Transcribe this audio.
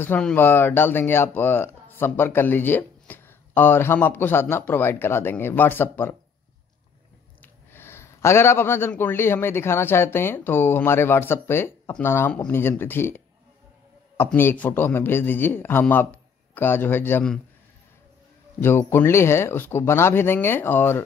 डाल देंगे, आप संपर्क कर लीजिए और हम आपको साधना प्रोवाइड करा देंगे व्हाट्सएप पर। अगर आप अपना जन्म कुंडली हमें दिखाना चाहते हैं तो हमारे व्हाट्सएप पे अपना नाम, अपनी जन्मतिथि, अपनी एक फ़ोटो हमें भेज दीजिए। हम आपका जो है जन्म जो कुंडली है उसको बना भी देंगे और।